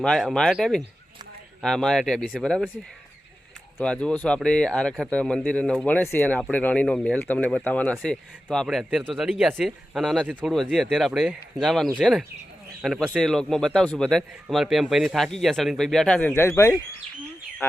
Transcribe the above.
માયા ટેબી ને? હા, માયા ટેબી છે, બરાબર છે. તો આ જુઓ છો, આપણે આ વખત મંદિર નવું બને છે અને આપણે રાણીનો મહેલ તમને બતાવવાના છે. તો આપણે અત્યારે તો ચડી ગયા છે અને આનાથી થોડું હજી અત્યારે આપણે જવાનું છે ને, અને પછી લોકમાં બતાવશું બધા. અમારે પ્રેમભાઈની થાકી ગયા ચડીને, ભાઈ બેઠા છે ને. જયેશભાઈ. હા.